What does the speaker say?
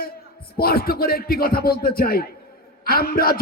স্পষ্ট করে একটি কথা বলতে চাই, আমরা।